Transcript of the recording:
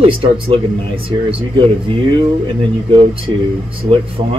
Really starts looking nice here is you go to view and then you go to select font.